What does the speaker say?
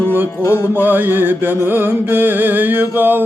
Olmayı benim büyük.